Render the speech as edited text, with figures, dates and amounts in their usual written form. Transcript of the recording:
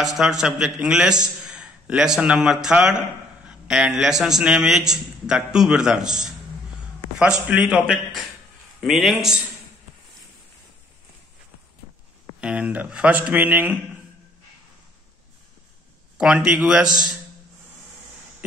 Third subject English, lesson number third, and lesson's name is The Two Brothers. Firstly topic meanings, and first meaning contiguous.